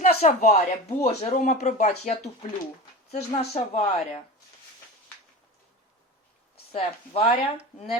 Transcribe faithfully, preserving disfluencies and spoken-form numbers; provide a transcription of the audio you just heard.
Наша Варя, боже, Рома, пробач, я туплю. Це ж наша Варя. Все, Варя не.